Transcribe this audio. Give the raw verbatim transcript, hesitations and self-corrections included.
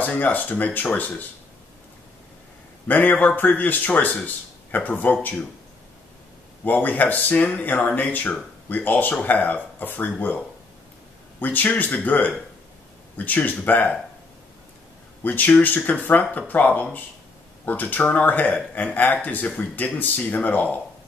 Causing us to make choices. Many of our previous choices have provoked you. While we have sin in our nature, we also have a free will. We choose the good. We choose the bad. We choose to confront the problems or to turn our head and act as if we didn't see them at all.